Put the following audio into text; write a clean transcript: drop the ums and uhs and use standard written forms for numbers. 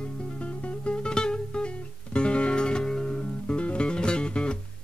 (no speech)